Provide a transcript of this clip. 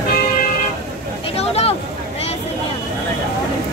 এটা উঠাও।